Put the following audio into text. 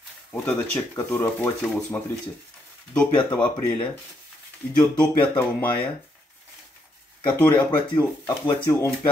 Вот этот чек, который оплатил, вот смотрите, до 5 апреля, идет до 5 мая, который оплатил он.